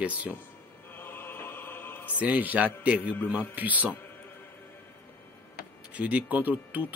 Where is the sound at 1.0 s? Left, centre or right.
Left.